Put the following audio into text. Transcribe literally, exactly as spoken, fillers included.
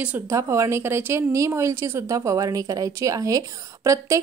सुद्धा फवारणी करायची आहे, नीम ऑइलची सुद्धा फवारणी करायची आहे. प्रत्येक.